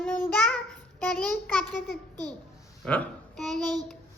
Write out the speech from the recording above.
तरी काटत होती. हा. तरी.